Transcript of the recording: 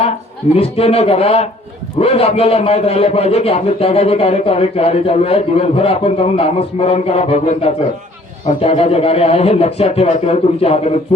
निष्ठेनं करा. रोज आपल्याला माहित राहिलं पाहिजे की आपले त्यागाचे कार्य कार्य कार्य चालू आहे. दिवसभर आपण जाऊन नामस्मरण करा भगवंताचं आणि त्यागाचे कार्य आहे हे लक्षात ठेवा, तेव्हा तुमच्या हाताने.